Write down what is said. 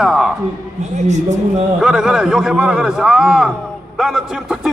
주시니 너무나 그래 그래, 욕해봐라. 그래. 아, 나는 지금 특진.